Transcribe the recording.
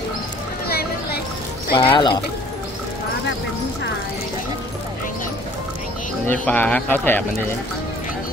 ไม่เป็นไรไม่เป็นไร ฟ้าเหรอ ฟ้าแบบเป็นผู้ชาย อันนี้ฟ้าเขาแถมอันนี้